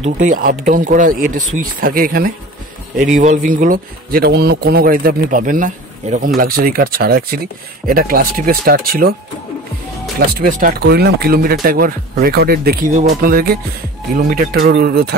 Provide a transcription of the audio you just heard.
দুটোই up down করা, এটা সুইচ থাকে এখানে, এই রিভলভিংগুলো, যেটা অন্য কোনো গাড়িতে আপনি পাবেন না এরকম লাক্সারি কার ছাড়া। অ্যাকচুয়ালি এটা ক্লাস টিপে স্টার্ট ছিল, ক্লাস টিপে স্টার্ট করে নিলাম। কিলোমিটারটা একবার রেকর্ডেড দেখিয়ে দেবো আপনাদেরকে, কিলোমিটারটারও।